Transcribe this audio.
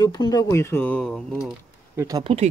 푼다고 해서 뭐 다 붙어.